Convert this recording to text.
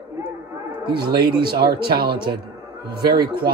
These ladies are talented, very quality.